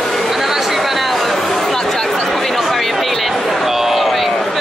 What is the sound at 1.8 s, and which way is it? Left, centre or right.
Chatter, centre.